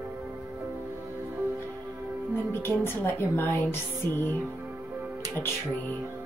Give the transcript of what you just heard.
And then begin to let your mind see a tree.